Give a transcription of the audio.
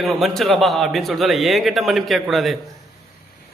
மன்னிச்சிடுறாபா அப்படின்னு சொல்றதால என்கிட்ட மன்னிப்பு கேட்கக்கூடாது.